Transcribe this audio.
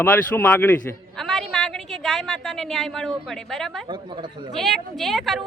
તમારી શું માગણી છે? અમારી માંગણી કે ગાય માતાને ન્યાય મળવો પડે, બરાબર? જે જે કરવું.